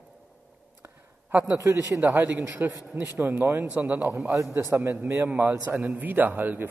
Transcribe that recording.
Hat natürlich in der Heiligen Schrift nicht nur im Neuen, sondern auch im Alten Testament mehrmals einen Widerhall.